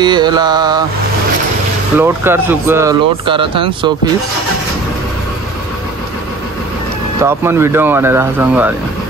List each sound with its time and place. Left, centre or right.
0.0 s speech: centre
2.0 s speech: centre
7.2 s speech: centre